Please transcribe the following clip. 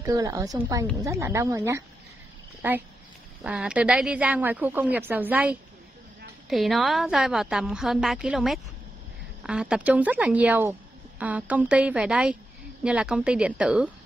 Cư là ở xung quanh cũng rất là đông rồi nhá. Đây, và từ đây đi ra ngoài khu công nghiệp Dầu Giây thì nó rơi vào tầm hơn 3 km. Tập trung rất là nhiều công ty về đây, như là công ty điện tử.